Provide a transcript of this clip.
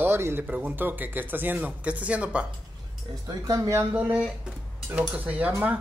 Y le pregunto que qué está haciendo. ¿Qué está haciendo, pa? Estoy cambiándole lo que se llama.